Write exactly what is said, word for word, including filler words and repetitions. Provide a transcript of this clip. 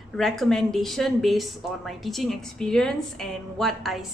Recommendation based on my teaching experience and what I.